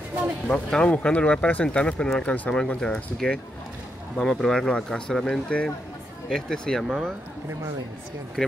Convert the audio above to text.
Estábamos buscando lugar para sentarnos, pero no alcanzamos a encontrar, así que vamos a probarlo acá solamente. Este se llamaba Crema veneziana.